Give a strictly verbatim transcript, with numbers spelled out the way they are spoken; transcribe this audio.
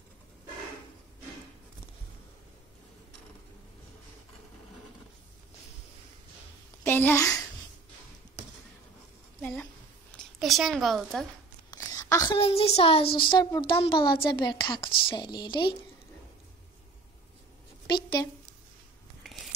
Belə. Belə. Qəşəng oldu. Axırıncı isə əziz dostlar, buradan balaca bir kaktüs eləyirik. Bitdi.